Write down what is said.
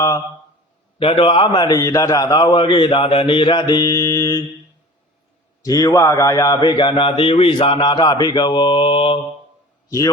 Tato āmantayi satthā sāvake sāsane rate. Devakāyā abhikkantā te vijānātha bhikkhavo. Ye